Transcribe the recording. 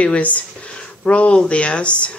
Is roll this.